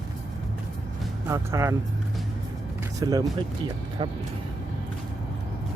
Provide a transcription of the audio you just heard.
อาคาร เฉลิมพระเกียรติครับ